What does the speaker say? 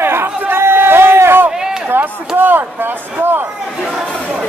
There you go. Pass the guard. Pass the guard.